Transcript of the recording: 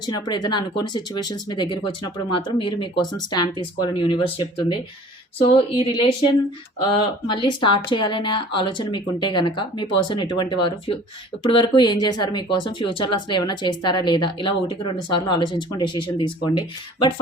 వచ్చినప్పుడు, ఏదైనా అనుకోని సిచ్యువేషన్స్ మీ దగ్గరికి వచ్చినప్పుడు మాత్రం మీరు మీకోసం స్టాండ్ తీసుకోవాలని యూనివర్స్ చెప్తుంది. సో ఈ రిలేషన్ మళ్ళీ స్టార్ట్ చేయాలనే ఆలోచన మీకు ఉంటే కనుక మీ పర్సన్ ఎటువంటి వారు, ఇప్పటి వరకు ఏం చేశారు మీకోసం, ఫ్యూచర్లో అసలు ఏమైనా చేస్తారా లేదా, ఇలా ఒకటికి రెండు సార్లు ఆలోచించుకుని డెసిషన్ తీసుకోండి. బట్.